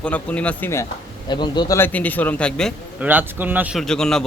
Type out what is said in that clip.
পূর্ণিমা, সিমা এবং দোতলায় তিনটি শোরুম থাকবে, রাজকন্যা, সূর্যকন্যা।